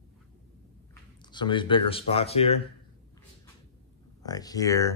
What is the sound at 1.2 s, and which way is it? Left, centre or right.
Speech, centre.